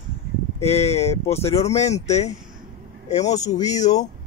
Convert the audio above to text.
Posteriormente hemos subido.